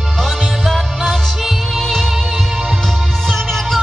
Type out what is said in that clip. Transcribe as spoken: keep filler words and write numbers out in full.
On je love machine. Jsem jako